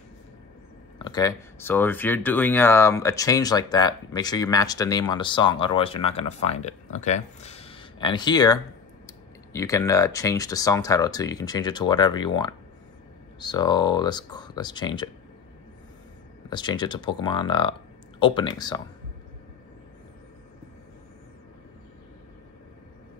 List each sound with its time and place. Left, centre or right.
0.9 s speech: centre
16.4 s speech: centre